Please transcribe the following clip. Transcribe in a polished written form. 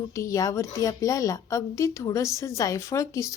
यावरती आपल्याला अगदी थोडंसं जायफळ किसून.